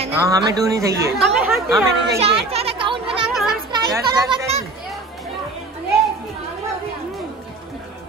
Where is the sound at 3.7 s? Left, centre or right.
Centre.